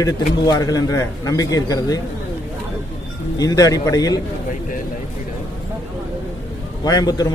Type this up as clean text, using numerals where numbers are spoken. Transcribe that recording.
வீடு திரும்புவார்கள் என்ற நம்பிக்கை இருக்கிறது. இந்த அடிப்படையில் கோயம்புத்தூர்.